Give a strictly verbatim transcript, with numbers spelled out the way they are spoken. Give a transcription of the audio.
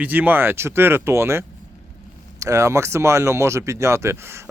Підіймає чотири тони. Е, Максимально може підняти.